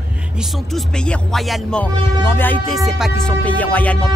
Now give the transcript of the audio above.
Ils sont tous payés royalement. Mais en vérité, c'est pas qu'ils sont payés royalement.